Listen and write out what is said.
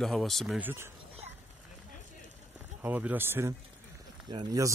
Havası mevcut. Hava biraz serin. Yani yazın.